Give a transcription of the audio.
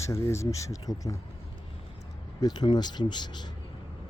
Ezmişler toprağı. Betonlaştırmışlar.